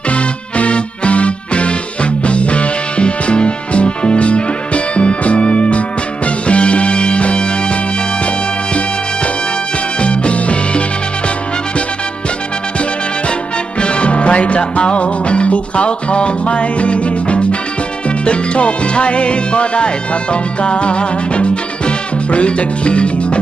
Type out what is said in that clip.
ใครจะเอาภูเขาทองไหม ตึกโชคชัยก็ได้ถ้าต้องการ หรือจะขี่